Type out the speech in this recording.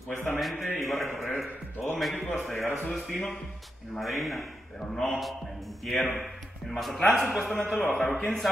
Supuestamente iba a recorrer todo México hasta llegar a su destino en Madrina, pero no, me mintieron. En Mazatlán supuestamente lo bajaron, quién sabe.